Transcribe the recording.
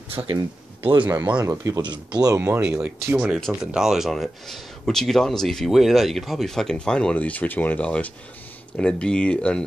Fucking blows my mind when people just blow money, like 200 something dollars on it. Which you could honestly, if you waited out, you could probably fucking find one of these for $200. And it'd be an